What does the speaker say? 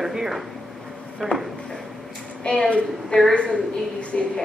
They're here. They're here. And there is an EDC.